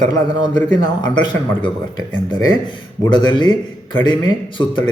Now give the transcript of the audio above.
ಅದನ್ನು ಒಂದು ರೀತಿ ನಾವು ಅಂಡರ್ಸ್ಟ್ಯಾಂಡ್ ಮಾಡ್ಕೋಬೇಕಷ್ಟೆ. ಎಂದರೆ ಬುಡದಲ್ಲಿ ಕಡಿಮೆ ಸುತ್ತಳತೆ.